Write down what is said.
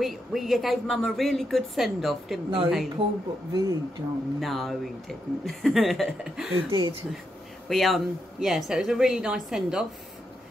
We gave Mum a really good send-off, didn't we, Hayley? No, Paul got really drunk. No, he didn't. He did. We yeah, so it was a really nice send-off.